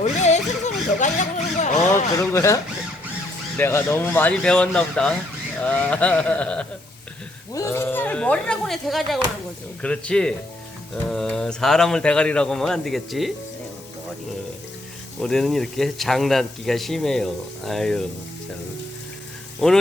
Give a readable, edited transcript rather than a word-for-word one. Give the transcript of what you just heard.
원래 생선은 대가리라고 그러는 거야. 어, 그런 거야? 내가 너무 많이 배웠나 보다. 아, 무슨 생선을 머리라고 그래, 대가리라고 그러는 거지. 그렇지. 사람을 대가리라고 하면 안 되겠지. 머리. 우리는 이렇게 장난기가 심해요. 아유, 참. 오늘.